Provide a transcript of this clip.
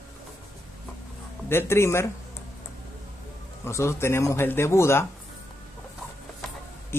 Del trimmer, nosotros tenemos el de Buda.